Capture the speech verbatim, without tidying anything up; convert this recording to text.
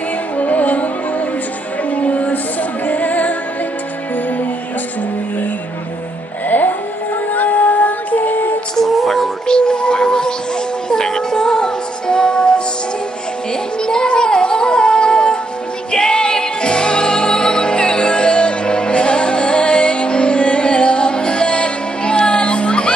Was, was so gallantly streaming, and rockets Come on, fireworks, fireworks. Dang it. Bombs bursting in air gave proof through the night that our flag was.